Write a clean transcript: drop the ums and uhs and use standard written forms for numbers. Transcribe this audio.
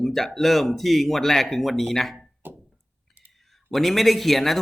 จะเริ่มที่งวดแรกคืองวดนี้นะ วันนี้ไม่ได้เขียนนะ